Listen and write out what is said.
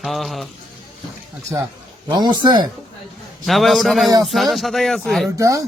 হ্যাঁ হ্যাঁ। আচ্ছা, রং হচ্ছে? না ভাই, ওটা নাই, সাদাই আছে। সাদা সাদাই আছে। আর ওইটা?